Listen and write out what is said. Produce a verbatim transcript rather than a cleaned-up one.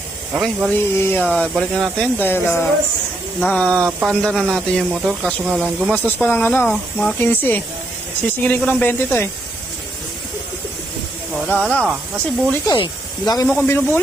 Okay, bali uh, balik na natin dahil uh, napaandar na natin yung motor. Kaso nga lang, gumastos pa ng ano, mga fifteen. Sisingilin ko ng twenty to eh. Wala, wala. Kasi bully ka eh. Lagi mo kong binubuli.